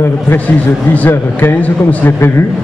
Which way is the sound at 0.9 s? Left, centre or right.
Left.